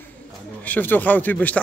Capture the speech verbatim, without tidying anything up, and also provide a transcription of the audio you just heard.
شفتوا خاوتي باش.